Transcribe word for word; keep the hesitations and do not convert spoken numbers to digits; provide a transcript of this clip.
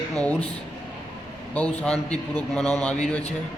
ઉર્સ બહુ શાંતિપૂર્વક મનાવવામાં આવી રહ્યો છે.